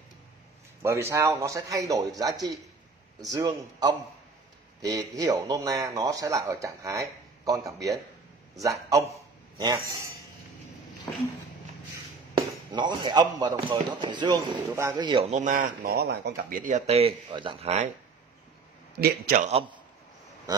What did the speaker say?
Bởi vì sao? Nó sẽ thay đổi giá trị dương âm, thì hiểu nôm na nó sẽ là ở trạng thái con cảm biến dạng âm nha. Nó có thể âm và đồng thời nó thành dương, thì chúng ta cứ hiểu nôm na nó là con cảm biến IAT ở trạng thái điện trở âm.